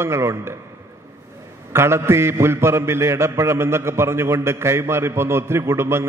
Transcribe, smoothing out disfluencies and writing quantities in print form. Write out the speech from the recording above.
കുടുംബങ്ങളുണ്ട്. കളത്തി, പുൽപ്പറമ്പിലെ എടപ്പഴം എന്നൊക്കെ പറഞ്ഞുകൊണ്ട് കൈമാറി പോന്ന ഒത്തിരി കുടുംബങ്ങൾ.